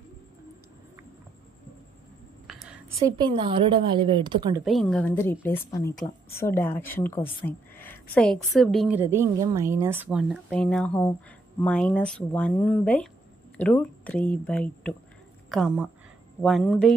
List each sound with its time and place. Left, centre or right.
2.4 s a sound: centre
3.0 s speech: centre
4.6 s a woman's voice: centre